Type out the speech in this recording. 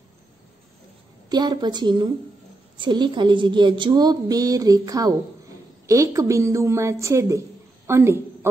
ત્યાર પછીનું છેલ્લી ખાલી જગ્યા, જો બે રેખાઓ એક બિંદુમાં છેદે અને